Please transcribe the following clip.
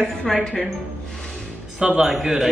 It's my turn. It's not that good.